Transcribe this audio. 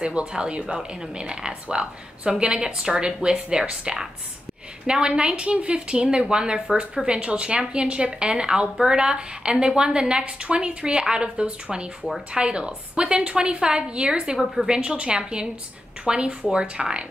I will tell you about in a minute as well. So I'm gonna get started with their stats. Now in 1915, they won their first provincial championship in Alberta, and they won the next 23 out of those 24 titles. Within 25 years, they were provincial champions 24 times.